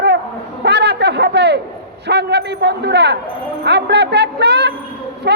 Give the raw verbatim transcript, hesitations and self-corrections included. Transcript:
বাড়াতে হবে। সংগ্রামী বন্ধুরা, আমরা দেখলাম।